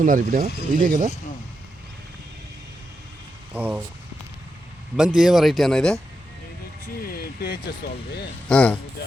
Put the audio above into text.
ఉన్నారు ఇప్పుడు ఇదే కదా. ఓ బంతి ఏ వెరైటీ అన్న ఇదే? ఇది వచ్చి పిహెచ్ఎస్ వాళ్ళది.